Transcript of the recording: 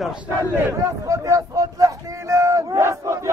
يسقط يسقط الاحتلال، يسقط.